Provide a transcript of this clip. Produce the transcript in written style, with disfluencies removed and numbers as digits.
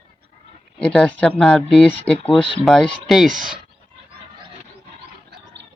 এটা আসছে আপনার 20, 21, 22, 23।